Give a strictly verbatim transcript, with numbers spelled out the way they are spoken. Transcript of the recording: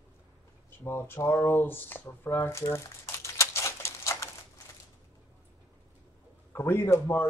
Jamaal Charles, refractor. Green of Mario.